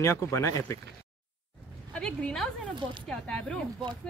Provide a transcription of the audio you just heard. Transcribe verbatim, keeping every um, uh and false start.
दुनिया को बना एपिक। अब ये ग्रीन हाउस है ना, बॉक्स क्या होता है ब्रो? बॉक्स।